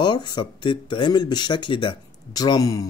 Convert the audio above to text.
فبتتعمل بالشكل ده drum.